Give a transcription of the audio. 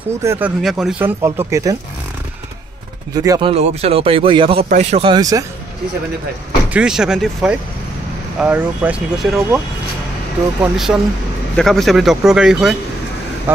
বহুত এটা ধুনীয়া কণ্ডিশ্যন অল্ট K10। যদি আপোনাৰ ল'ব বিচাৰে ল'ব পাৰিব। ইয়াৰ ভাগৰ প্ৰাইচ ৰখা হৈছে 375। 375 আৰু প্ৰাইচ নিগচিয়েট হ'ব। তো কণ্ডিশ্যন দেখা পাইছে আপুনি, ডক্টৰৰ গাড়ী হয়।